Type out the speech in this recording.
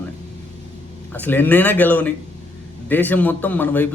అసలు ఎన్నైనా గెలవని, దేశం మొత్తం మన వైపు.